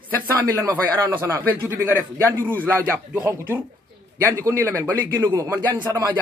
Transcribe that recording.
700 000 lan ma fay arène nationale. Pel cuuti bi nga def jaan ji rouge laa jàpp ju xonk cur. Jaan ji kon nii la mel ba léegi génnaguma ko man jaan ji sax damaa.